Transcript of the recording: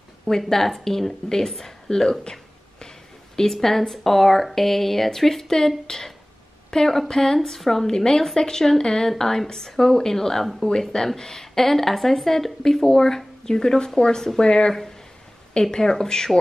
with that in this look. These pants are a thrifted pair of pants from the male section and I'm so in love with them. And as I said before, you could of course wear a pair of shorts.